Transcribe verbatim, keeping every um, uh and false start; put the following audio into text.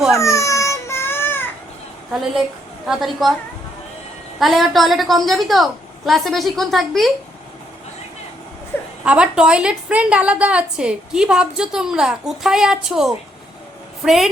আমি। তাহলে লেখ, তাড়াতাড়ি কর। তাহলে এবার টয়লেটে কম যাবি তো, ক্লাসে বেশিক্ষণ থাকবি। আবার টয়লেট ফ্রেন্ড আলাদা আছে। কি ভাবছো তোমরা, কোথায় আছো ফ্রেন্ড?